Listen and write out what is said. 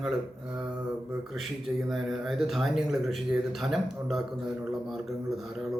കൃഷി ചെയ്യുന്നതിന്, അതായത് ധാന്യങ്ങൾ കൃഷി ചെയ്ത് ധനം ഉണ്ടാക്കുന്നതിനുള്ള മാർഗങ്ങൾ ധാരാളം.